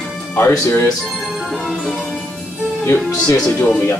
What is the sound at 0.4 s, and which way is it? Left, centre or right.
Speech, left.